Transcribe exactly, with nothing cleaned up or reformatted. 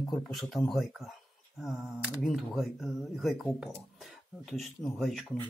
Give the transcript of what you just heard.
Корпуса там гайка, винт в гай, гайка упала. То есть, ну, гаечку нужно.